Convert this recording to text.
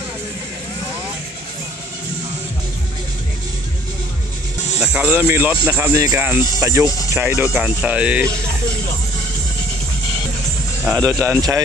นะครับแล้วมีรถนะครับในการประยุกต์ใช้โดยการใช้